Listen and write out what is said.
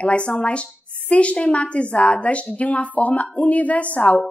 Elas são mais sistematizadas de uma forma universal.